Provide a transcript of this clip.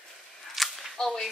Always.